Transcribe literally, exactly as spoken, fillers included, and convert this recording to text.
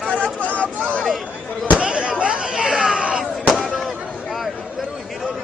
సందడి. ఇక్కడ ఈ సినిమాలో ఆ ఇద్దరు హీరోలు.